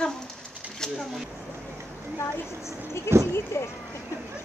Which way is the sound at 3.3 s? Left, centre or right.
Left.